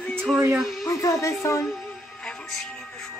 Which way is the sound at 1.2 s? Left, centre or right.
Left.